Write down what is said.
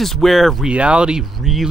This is where reality really